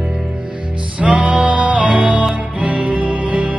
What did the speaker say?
Sånn.